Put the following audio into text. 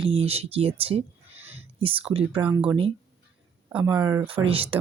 নিয়ে এসে গিয়েছে স্কুলের প্রাঙ্গণে। আমার ফারিস্তা।